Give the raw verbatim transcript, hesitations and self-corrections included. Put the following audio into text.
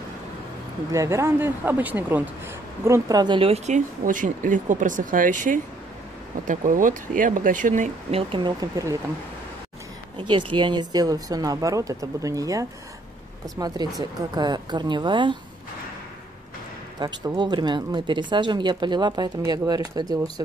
Для веранды обычный грунт. Грунт, правда, легкий, очень легко просыхающий. Вот такой вот. И обогащенный мелким-мелким перлитом. Если я не сделаю все наоборот, это буду не я. Посмотрите, какая корневая. Так что вовремя мы пересаживаем. Я полила, поэтому я говорю, что я делаю все.